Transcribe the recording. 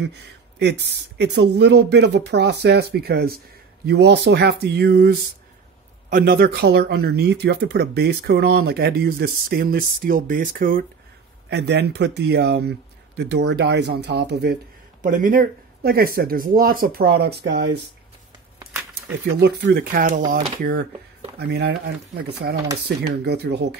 It's a little bit of a process because you also have to use another color underneath. You have to put a base coat on. Like I had to use this stainless steel base coat and then put the Doradies on top of it. But I mean, there, like I said, there's lots of products, guys. If you look through the catalog here, I mean, I like I said, I don't want to sit here and go through the whole